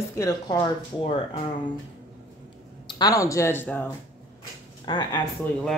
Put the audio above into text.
Let's get a card for, I don't judge though. I absolutely love